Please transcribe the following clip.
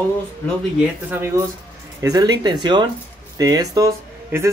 Todos los billetes, amigos. Esa es la intención de estos. Este